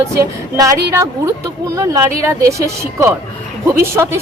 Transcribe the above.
হচ্ছে নারীরা গুরুত্বপূর্ণ, নারীরা দেশের শিকড়, ভবিষ্যতের।